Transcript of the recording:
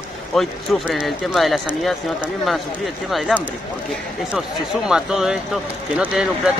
Hoy sufren el tema de la sanidad, sino también van a sufrir el tema del hambre, porque eso se suma a todo esto, que no tener un plato.